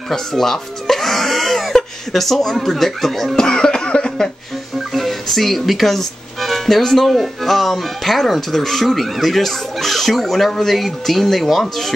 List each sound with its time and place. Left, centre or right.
0.1 s speech: centre
3.3 s cough: centre
4.9 s speech: centre